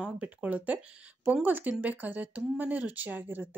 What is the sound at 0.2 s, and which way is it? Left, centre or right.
A woman's voice, right.